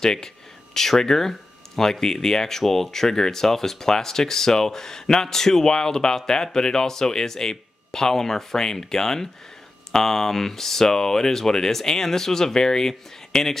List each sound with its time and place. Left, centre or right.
0.0 s speech: left